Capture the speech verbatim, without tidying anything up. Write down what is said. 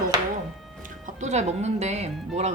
먹어. 밥도 잘 먹는데 뭐라.